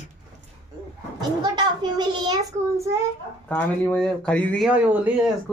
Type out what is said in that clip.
इनको टॉफी मिली है स्कूल से। कहाँ मिली मुझे? खरीदी है और ये बोल रही है।